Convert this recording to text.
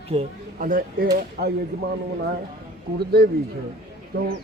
છે અને એ આ યજમાનોના કુળદેવી છે. તો.